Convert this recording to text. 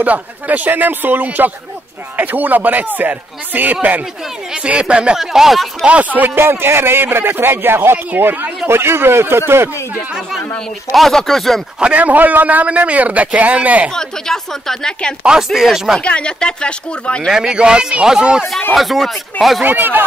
Oda, de se nem szólunk, csak egy hónapban egyszer. Szépen, szépen, mert az, hogy bent erre ébredek reggel 6-kor, hogy üvöltötök, az a közöm, ha nem hallanám, nem érdekelne. Volt, hogy azt mondtad nekem, azt értsd már. Cigány a tetves kurva anyád. Nem igaz, hazudsz, hazudsz, hazudsz.